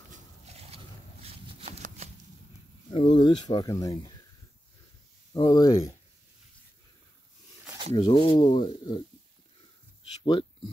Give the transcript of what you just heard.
Have a look at this fucking thing. Oh, there. There's all the way split.